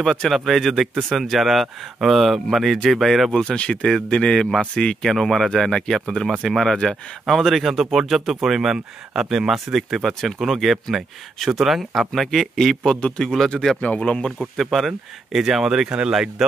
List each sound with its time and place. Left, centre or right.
0.0 s speech: centre
3.3 s a man's voice: centre
13.7 s a man's voice: left
14.4 s speech: centre